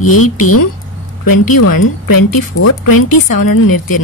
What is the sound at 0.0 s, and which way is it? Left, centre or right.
Speech, left.